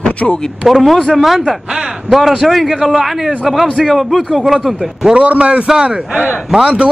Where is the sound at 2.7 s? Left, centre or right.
Centre.